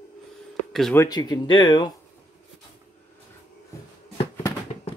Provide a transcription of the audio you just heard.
Because what you can do